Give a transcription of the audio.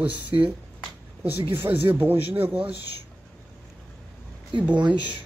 Você conseguir fazer bons negócios e bons.